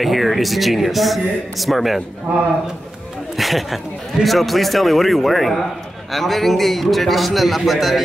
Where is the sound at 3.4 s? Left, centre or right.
Centre.